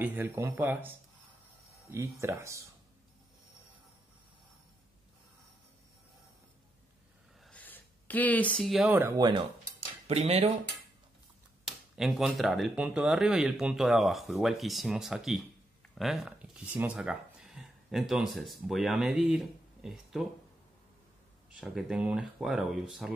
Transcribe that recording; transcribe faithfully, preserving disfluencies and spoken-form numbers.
Del compás y trazo. ¿Qué sigue ahora? Bueno, primero encontrar el punto de arriba y el punto de abajo, igual que hicimos aquí, ¿eh? Que hicimos acá. Entonces voy a medir esto, ya que tengo una escuadra voy a usarla.